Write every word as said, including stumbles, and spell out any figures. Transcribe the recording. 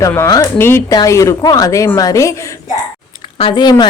நீட்டாக இருக்கும். அதே மாதிரி அதே மாதிரி.